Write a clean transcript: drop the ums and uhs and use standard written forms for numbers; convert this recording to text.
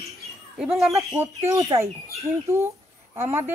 এবং আমরা করতেও চাই, কিন্তু আমাদের।